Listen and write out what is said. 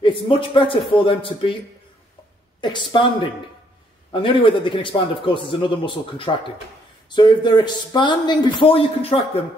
It's much better for them to be expanding. And the only way that they can expand, of course, is another muscle contracting. So if they're expanding before you contract them,